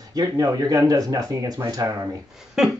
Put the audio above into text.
Your gun does nothing against my entire army.